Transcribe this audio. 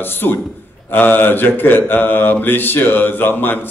Suit, jaket Malaysia zaman.